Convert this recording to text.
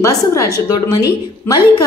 Basavaraj Dodmani, Mallika.